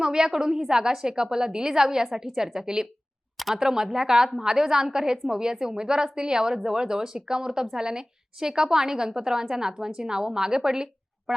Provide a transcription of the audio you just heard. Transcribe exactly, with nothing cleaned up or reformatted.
मविआकडून ही जागा शेकापला दिली जावी यासाठी चर्चा केली. मात्र मधल्या काळात महादेव जानकर हेच मविआचे उमेदवार असतील यावर जवळजवळ शिक्कामोर्तब झाल्याने शेकाप आणि गणपतरावांच्या नातवांची नावं मागे पडली. पण.